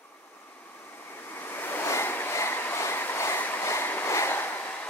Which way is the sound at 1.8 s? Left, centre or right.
Left.